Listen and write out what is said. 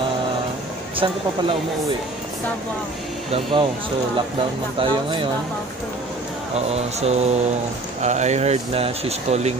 Saan ka pa pala umuwi? Davao. Davao. So, lockdown man tayo ngayon. Davao po. Oo. So, I heard na she's calling.